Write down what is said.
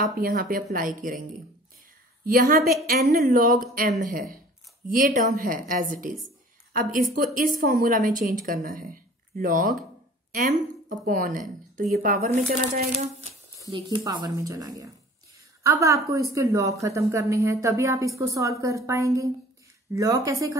आप यहाँ पे अप्लाई करेंगे। यहाँ पे n log m है, ये टर्म है as it is. अब इसको इस फॉर्मूला में चेंज करना है, log m upon n, तो ये पावर में चला जाएगा। देखिए पावर में चला गया। अब आपको इसके लॉग खत्म करने हैं, तभी आप इसको सॉल्व कर पाएंगे। लॉग कैसे